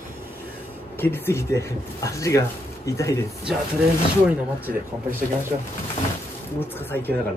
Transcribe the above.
蹴りすぎて足が痛いです。じゃあとりあえず勝利のマッチで乾杯しておきましょう。大塚最強だから。